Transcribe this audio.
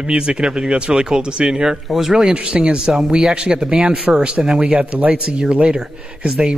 Music and everything, that's really cool to see in here. What was really interesting is we actually got the band first, and then we got the lights a year later, because they